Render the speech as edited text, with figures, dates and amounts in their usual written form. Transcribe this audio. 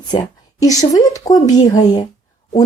І швидко бігає. У